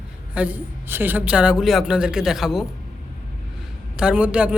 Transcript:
আজ সেই সব চারাগুলি আপনাদেরকে দেখাবো। তার মধ্যে আপনার।